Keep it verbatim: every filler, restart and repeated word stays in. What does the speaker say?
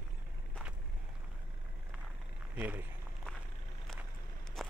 ये देखें।